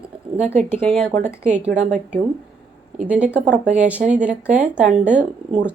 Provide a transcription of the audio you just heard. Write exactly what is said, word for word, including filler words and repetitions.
ഇങ്ങനെ കെട്ടിക്കഴിഞ്ഞാൽ അതുകൊണ്ടൊക്കെ കയറ്റി വിടാൻ പറ്റും. ഇതിന്റെയൊക്കെ പ്രൊപ്പഗേഷൻ ഇതിലൊക്കെ തണ്ട് മുറി.